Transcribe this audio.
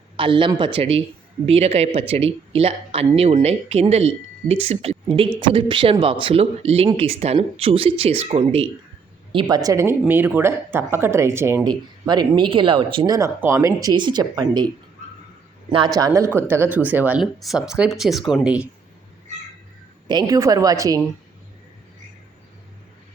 అల్లం పచ్చడి, బీరకాయ పచ్చడి ఇలా అన్నీ ఉన్నాయి. కింద డిస్క్రిప్షన్ బాక్స్లో లింక్ ఇస్తాను, చూసి చేసుకోండి. ఈ పచ్చడిని మీరు కూడా తప్పక ట్రై చేయండి. మరి మీకు ఎలా వచ్చిందో నాకు కామెంట్ చేసి చెప్పండి. నా ఛానల్ కొత్తగా చూసేవాళ్ళు సబ్స్క్రైబ్ చేసుకోండి. Thank you for watching.